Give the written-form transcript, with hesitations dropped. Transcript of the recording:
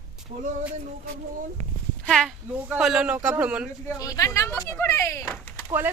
হলো আমাদের নৌকা ভ্রমণ। হ্যাঁ, হলো নৌকা ভ্রমণ। এবার নামবো কি করে? কোলে।